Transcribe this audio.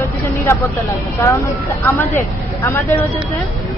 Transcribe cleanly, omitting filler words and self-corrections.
হচ্ছে যে নিরাপত্তা লাগবে, কারণ হচ্ছে আমাদের হচ্ছে যে।